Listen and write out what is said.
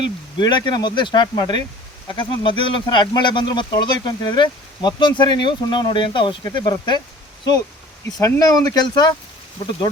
ಬೀಳೋಕ್ಕಿಂತ ಮೊದಲೇ ಸ್ಟಾರ್ಟ್ ಮಾಡಿರಿ. ಅಕಸ್ಮಾತ್ ಮಧ್ಯದಲ್ಲಿ ಒಂದ್ಸರಿ ಅಡ್ಮಳೆ ಬಂದರು ಮತ್ತು ತೊಳೆದೋಯ್ತು ಅಂತ ಹೇಳಿದ್ರೆ ಮತ್ತೊಂದು ಸರಿ ನೀವು ಸುಣ್ಣ ನೋಡಿ ಅಂತ ಅವಶ್ಯಕತೆ ಬರುತ್ತೆ. ಸೊ ಈ ಸಣ್ಣ ಒಂದು ಕೆಲಸ, ಬಟ್ ದೊಡ್ಡ.